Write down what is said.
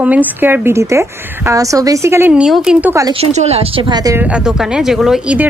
Women's care বিডিতে। So basically new কিন্তু collection চলে আসছে ভাইদের দোকানে, যেগুলো ঈদের।